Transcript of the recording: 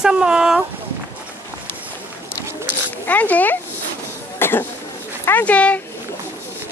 心喎，Angie，Angie。